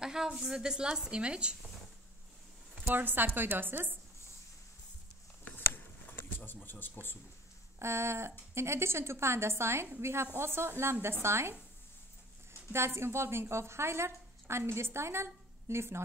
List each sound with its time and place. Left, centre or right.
0.0 s a woman's voice: centre
2.7 s a woman's voice: right
6.1 s speech: left
7.8 s a woman's voice: right
12.7 s a woman's voice: right